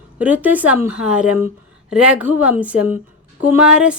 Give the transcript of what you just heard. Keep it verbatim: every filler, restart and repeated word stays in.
Ritusamharam, Raghuvamsham, Kumara.